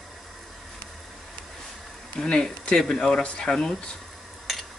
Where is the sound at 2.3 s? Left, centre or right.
Left.